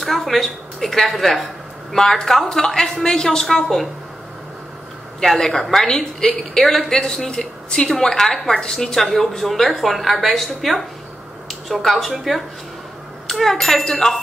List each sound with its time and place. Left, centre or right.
0.0 s speech: centre
5.2 s a woman's voice: centre